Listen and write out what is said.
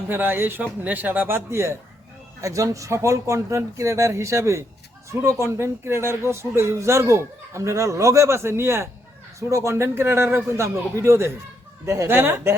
আপনারা এইসব নেশাটা বাদ দিয়ে একজন সফল কন্টেন্ট ক্রিয়েটার হিসাবে ছোটো কন্টেন্ট ক্রিয়েটার গো, ছোটো ইউজার গো আপনারা লগে পাশে নিয়ে ছোটো কন্টেন্ট ক্রিয়েটাররাও কিন্তু আপনাকে ভিডিও দেখে, তাই না? দেখে।